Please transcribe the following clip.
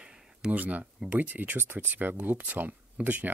Нужно быть и чувствовать себя глупцом. Ну, точнее,